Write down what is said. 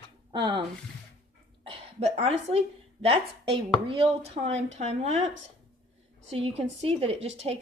But honestly, that's a real time time lapse. So you can see that it just takes